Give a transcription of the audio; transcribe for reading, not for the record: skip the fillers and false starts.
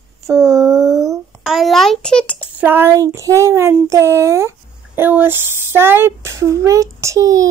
Full. I liked it flying here and there. It was so pretty.